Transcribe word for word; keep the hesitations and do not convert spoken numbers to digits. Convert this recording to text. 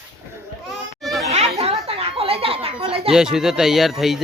યશુ તો તૈયાર થઈ.